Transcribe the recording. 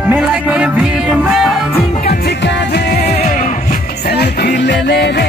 मेला के भीड़ में झिंका झिका रे, सेल्फी ले ले रे।